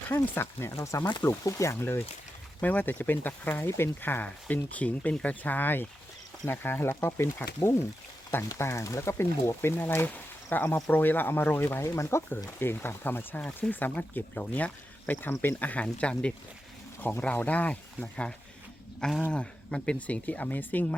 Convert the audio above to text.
ข้างสระเนี่ยเราสามารถปลูกทุกอย่างเลย ไม่ว่าแต่จะเป็นตะไคร้เป็นข่า เป็นขิง เป็นกระชาย นะคะ แล้วก็เป็นผักบุ้งต่างๆ แล้วก็เป็นบวบเป็นอะไร เราเอามาโปรยเราเอามาโรยไว้ มันก็เกิดเองตามธรรมชาติ ซึ่งสามารถเก็บเหล่านี้ไปทำเป็นอาหารจานเด็ด ของเราได้นะคะ มันเป็นสิ่งที่ Amazing.